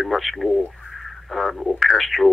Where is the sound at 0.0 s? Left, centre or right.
Centre.